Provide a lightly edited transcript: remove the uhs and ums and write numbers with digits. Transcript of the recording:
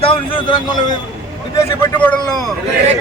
Insurance రంగంలో విదేశీ పెట్టుబడులను.